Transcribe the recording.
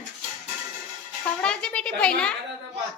ખવડાવજે બેટી ભાઈના.